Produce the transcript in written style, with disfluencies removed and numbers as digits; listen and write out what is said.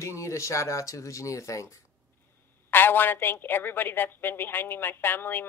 Do you need a shout out to? Who do you need to thank? I want to thank everybody that's been behind me, my family,